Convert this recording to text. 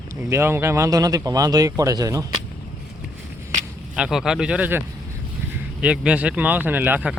દેવામાં કાંઈ વાંધો નથી, પણ વાંધો એક પડે છે એનો. આખો ખાડું ચરે છે ને, એક ભેંસ હેઠમાં આવશે ને એટલે આખા.